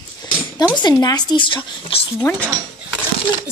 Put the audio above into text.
That was the nastiest chocolate. Just one chocolate. Chocolate.